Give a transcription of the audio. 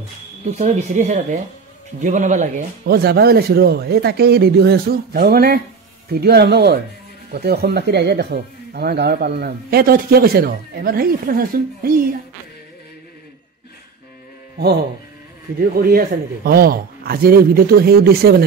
তোক চবে বিচাৰি আছে তাতে, ভিডিঅ' বনাব লাগে। অ, যাবা ওলাইছো ৰ, এই তাকেই ৰেডি হৈ আছো। যাব মানে ভিডিঅ' আৰম্ভ কৰ, গোটেই অসমবাসী ৰাইজে দেখক আমাৰ গাঁৱৰ পালনাম। এই তই ঠিকে কৈছে ৰ, এবাৰ সেই ইফালে চাচোন, সেইয়া। অ, ভিডিঅ' কৰিয়ে আছে নেকি? অ, আজিৰ এই ভিডিঅ'টো সেই উদ্দেশ্যে বনাই।